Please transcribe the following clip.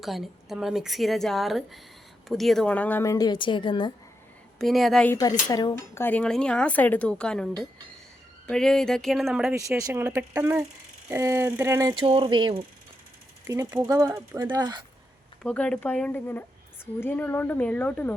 നമ്മൾ മിക്സിയുടെ ജാറ് പുതിയത് ഉണങ്ങാൻ വേണ്ടി വെച്ചേക്കുന്നത്. പിന്നെ അതാ ഈ പരിസരവും കാര്യങ്ങളും. ഇനി ആ സൈഡ് തൂക്കാനുണ്ട്. അപ്പോൾ ഇതൊക്കെയാണ് നമ്മുടെ വിശേഷങ്ങൾ. പെട്ടെന്ന് എന്തിനാണ് ചോറ് വേവും. പിന്നെ പുക ഇതാ പുക അടുപ്പായതുകൊണ്ട് ഇങ്ങനെ സൂര്യനുള്ളതുകൊണ്ട് മേളിലോട്ട്.